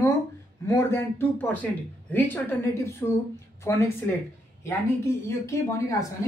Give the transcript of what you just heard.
No more than 2%, which alternative should Phoenix select? यानि कि यो के भनिरहेछ भने।